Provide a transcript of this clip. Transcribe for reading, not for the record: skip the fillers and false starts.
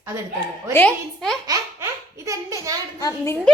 അതെടുത്തത്. ഇതെന്റെ ഞാൻ എടുത്ത. നിന്റെ.